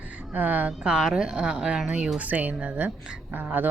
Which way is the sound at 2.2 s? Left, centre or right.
Right.